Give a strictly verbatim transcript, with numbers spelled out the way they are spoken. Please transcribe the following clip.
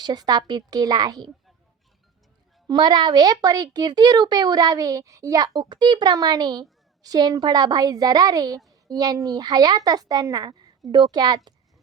स्थापित केला आहे. मरावे परी कीर्तिरूपे उरावे या उक्तीप्रमाणे शेनफडाबाई जरारे यांनी हयात असताना डोक्यात.